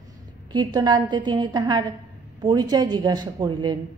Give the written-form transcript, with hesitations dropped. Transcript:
কীর্তনান্তে তিনি তাহার পরিচয় জিজ্ঞাসা করিলেন।